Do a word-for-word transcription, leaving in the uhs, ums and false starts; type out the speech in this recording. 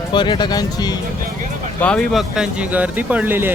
पर्यटकांची, भावी भक्तांची गर्दी पडलेली आहे.